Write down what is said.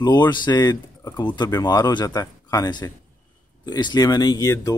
Floor से कबूतर बीमार हो जाता है खाने से, तो इसलिए मैंने ये दो।